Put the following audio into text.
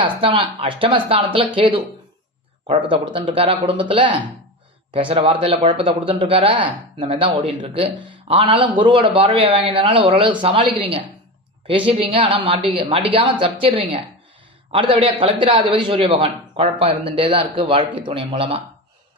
அஷ்டமஸ்தானத்தில் கேது குழப்பத்தை கொடுத்துட்டு இருக்காரா? குடும்பத்தில் பேசுகிற வார்த்தையில் குழப்பத்தை கொடுத்துட்டு இருக்காரா? இந்த மாதிரி தான் ஓடிட்டு இருக்கு. ஆனாலும் குருவோட பார்வையை வாங்கினதுனால ஓரளவுக்கு சமாளிக்கிறீங்க, பேசிடுறீங்க. ஆனால் மாட்டிக்காமல் தப்பிச்சிடுறீங்க. அடுத்தபடியாக கலத்திராதிபதி சூரிய பகவான் குழப்பம் இருந்துகிட்டே தான் இருக்குது வாழ்க்கை துணை மூலமாக.